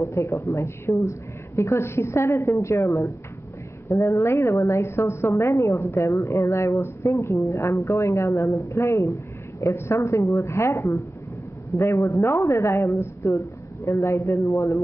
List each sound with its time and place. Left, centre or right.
0.0 s a woman's voice: left
6.1 s speech: left